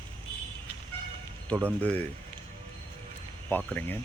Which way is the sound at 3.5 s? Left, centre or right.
Centre.